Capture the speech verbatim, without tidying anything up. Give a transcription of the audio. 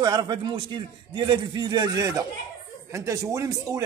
يعرف هذا المشكل ديال هذا ال village هذا، حيت هو المسؤول.